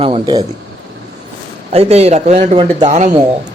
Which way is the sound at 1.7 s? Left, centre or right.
Right.